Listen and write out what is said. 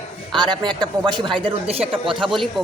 আর আপনি একটা প্রবাসী ভাইদের উদ্দেশ্যে একটা কথা বলি।